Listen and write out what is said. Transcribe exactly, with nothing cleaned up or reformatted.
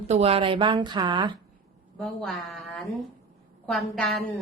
ตัวอะไรบ้างคะ เบาหวาน ความดัน